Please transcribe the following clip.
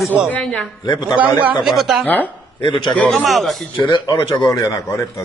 Well. Lepụtakwa, Ngwa, ngwa, lepụtakwa. lepụta. Ịrụchago ọrụ. Come out. Chere, ọ rụchago ọrụ ya na ka ọ lepụta.